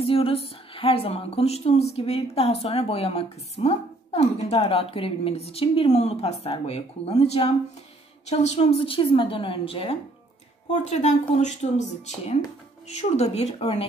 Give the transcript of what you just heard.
Çiziyoruz. Her zaman konuştuğumuz gibi daha sonra boyama kısmı. Ben bugün daha rahat görebilmeniz için bir mumlu pastel boya kullanacağım. Çalışmamızı çizmeden önce portreden konuştuğumuz için şurada bir örnek.